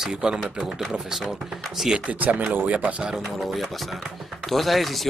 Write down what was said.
Cuando me pregunte el profesor si este examen lo voy a pasar o no lo voy a pasar. Todas esas decisiones.